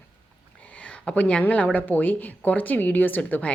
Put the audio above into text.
അപ്പോൾ ഞങ്ങൾ അവിടെ പോയി കുറച്ച് വീഡിയോസ് എടുത്തു.